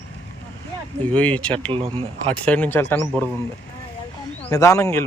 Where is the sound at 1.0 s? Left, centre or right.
Centre.